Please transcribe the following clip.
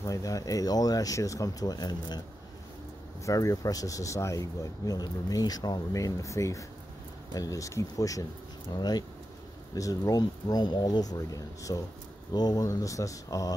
Like that. Hey, all that shit has come to an end, man. Very oppressive society, but you know, remain strong, remain in the faith, and just keep pushing. All right. This is Rome all over again. So, Lord willing, let's.